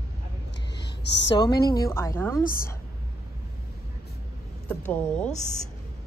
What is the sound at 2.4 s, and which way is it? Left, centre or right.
Speech, left.